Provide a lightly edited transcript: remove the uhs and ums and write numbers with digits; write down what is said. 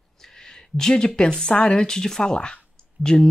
Dia de pensar antes de falar, de